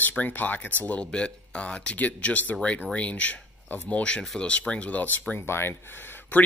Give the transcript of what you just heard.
Spring pockets a little bit to get just the right range of motion for those springs without spring bind. Pretty